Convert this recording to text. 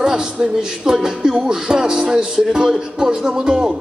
Страстной мечтой и ужасной средой можно много.